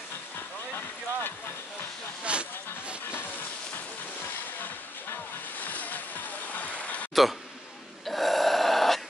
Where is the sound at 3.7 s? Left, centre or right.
Left.